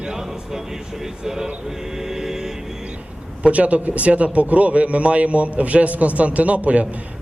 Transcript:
Початок свята Покрови ми маємо вже з Константинополя.